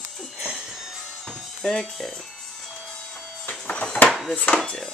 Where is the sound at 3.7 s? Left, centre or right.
Left.